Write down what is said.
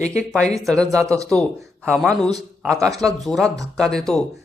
एक एक पायरी चढत जात असतो. हा माणूस आकाशला जोरात धक्का देतो.